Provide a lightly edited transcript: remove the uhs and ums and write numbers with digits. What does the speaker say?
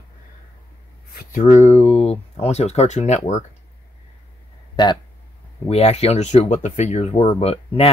Through, I want to say it was Cartoon Network, that we actually understood what the figures were, but now